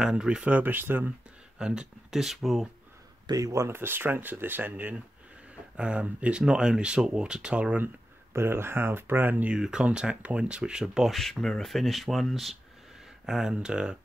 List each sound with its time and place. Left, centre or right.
0.0 s speech: centre
0.5 s speech: right
1.6 s speech: centre
3.3 s speech: right
3.6 s speech: right
5.8 s speech: centre
7.8 s speech: right
9.5 s speech: centre
11.1 s speech: centre
13.2 s speech: centre